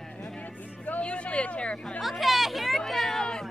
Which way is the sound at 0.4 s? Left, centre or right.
Left.